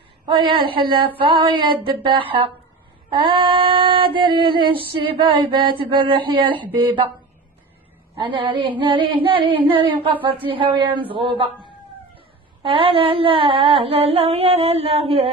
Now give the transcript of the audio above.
ويا الحلافة ويا الدباحة، ديري لي الشيبة يبات برح يا الحبيبة. أنا ريه نارية نارية ناري مقفرتيها ويا مزغوبة. لا لا لا لا يا لا لا.